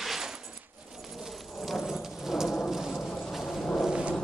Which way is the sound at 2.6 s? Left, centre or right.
Centre.